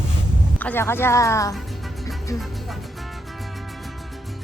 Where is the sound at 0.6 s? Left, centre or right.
Centre.